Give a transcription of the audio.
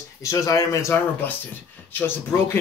It shows Iron Man's armor busted. It shows the broken.